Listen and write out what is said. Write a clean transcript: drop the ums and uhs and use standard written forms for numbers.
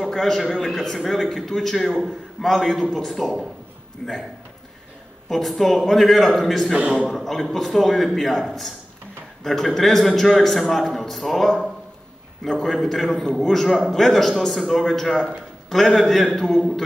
Kaže, veli, kad se veliki tučeju, mali idu pod stol. Ne. Pod stol, on je vjerojatno mislio dobro, ali pod stol ide pijanac. Dakle, trezven čovjek se makne od stola, na kojem je trenutno gužva, gleda što se događa, gleda gdje je tu, to.